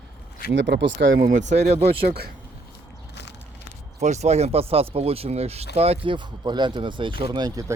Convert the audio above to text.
Не пропускаємо ми цей рядочок. Volkswagen Passat Сполучених Штатів. Погляньте на цей чорненький.